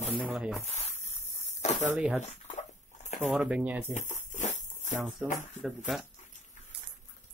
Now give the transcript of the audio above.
Penting lah ya. Kita lihat power banknya aja. Langsung kita buka.